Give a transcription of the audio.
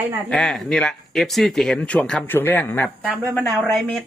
นะที่ นี่ละ FC จะเห็นช่วงค่ำช่วงแรงนะครับ ตามด้วยมะนาวไร้เม็ด